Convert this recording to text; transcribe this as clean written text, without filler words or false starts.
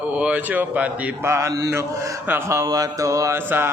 Ujupaṭipanno bhagavato